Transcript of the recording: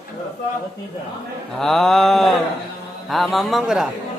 हाँ, हाँ, मम्मम करा।